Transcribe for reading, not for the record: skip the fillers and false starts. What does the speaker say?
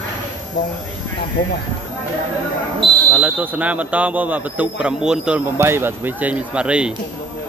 បងតាមผม បាទឥឡូវទស្សនាបន្តបងបាទបន្ទុក9-8បាទសវិសចេញពីស្មារី។